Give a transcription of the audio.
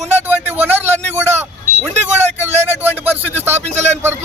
ఉన్నటువంటి వనరులన్నీ కూడా ఉండి కూడా ఇక్కడ లేనటువంటి పరిస్థితి, స్థాపించలేని పరిస్థితి.